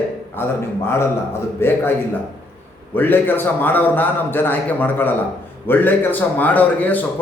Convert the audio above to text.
ಆದರೆ ನೀವು ಮಾಡಲ್ಲ, ಅದು ಬೇಕಾಗಿಲ್ಲ. ಒಳ್ಳೆ ಕೆಲಸ ಮಾಡೋರ್ನ ನಮ್ಮ ಜನ ಆಯ್ಕೆ ಮಾಡ್ಕೊಳ್ಳಲ್ಲ. ಒಳ್ಳೆ ಕೆಲಸ ಮಾಡೋರಿಗೆ ಸಪೋರ್ಟ್.